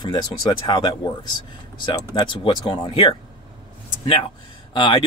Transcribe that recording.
From this one. So that's how that works. So that's what's going on here. Now, I do